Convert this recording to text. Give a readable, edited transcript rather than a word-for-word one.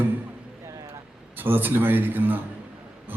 സദസ്സിലുമായിരിക്കുന്ന.